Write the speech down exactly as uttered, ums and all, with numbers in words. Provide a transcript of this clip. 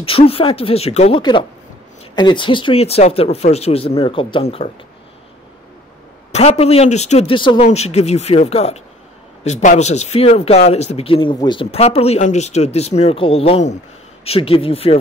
A true fact of history. Go look it up. And it's history itself that refers to as the miracle of Dunkirk. Properly understood, this alone should give you fear of God. His Bible says, fear of God is the beginning of wisdom. Properly understood, this miracle alone should give you fear of